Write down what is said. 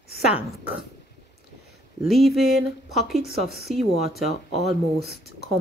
Sank, leaving pockets of seawater almost